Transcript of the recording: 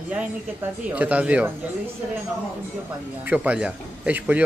Παλιά είναι και τα δύο. Και τα δύο. Η Ευαγγελίστρια νομίζω πιο παλιά. Πιο παλιά. Έχει πολύ.